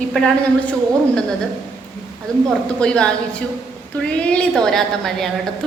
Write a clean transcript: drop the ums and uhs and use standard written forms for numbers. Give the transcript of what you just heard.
ഇപ്പോഴാണ് ഞങ്ങൾ ചോറുണ്ണുന്നത്. അതും പുറത്ത് പോയി വാങ്ങിച്ചു. തുള്ളി തോരാത്ത മഴയാണ് കേട്ടോ.